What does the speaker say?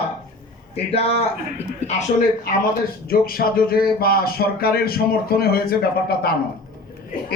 এটা আসলে আমাদের যোগসাজশে বা সরকারের সমর্থনে হয়েছে ব্যাপারটা তা নয়।